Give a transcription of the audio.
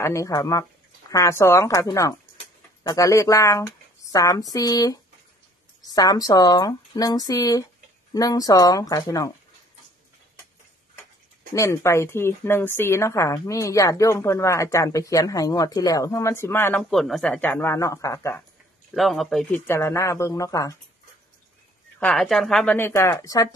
อันนี้ค่ะ มัก 52 ค่ะพี่น้อง แล้วก็เลขล่าง 34 32 14 12 ค่ะพี่น้อง เน้นไปที่ 14 เนาะค่ะ มีญาติโยมเพิ่นว่าอาจารย์ไปเขียนให้งวดที่แล้ว เฮ้ย มันสิมานำก้น ว่าซั่นอาจารย์ว่าเนาะค่ะ ก็ลองเอาไปพิจารณาเบิ่งเนาะค่ะ ค่ะ อาจารย์คะ บัดนี้ก็ชัด